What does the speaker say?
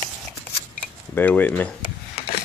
Bear with me.